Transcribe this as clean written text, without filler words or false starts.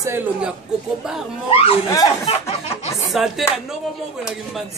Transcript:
Elongi ya kokobar moko boye na sante ya noko moko boye na kimbanzi.